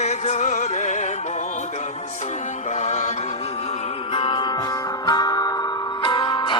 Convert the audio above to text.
계절의 모든 순간이.